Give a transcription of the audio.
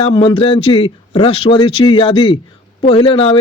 मंत्र्यांची राष्ट्रवादीची यादी. पहिले नावे.